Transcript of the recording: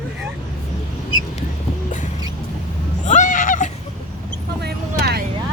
ทำไมมึงไหลอ่ะ